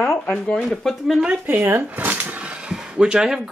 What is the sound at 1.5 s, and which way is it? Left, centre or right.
Speech, right.